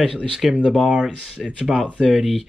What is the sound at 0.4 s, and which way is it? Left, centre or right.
Speech, centre.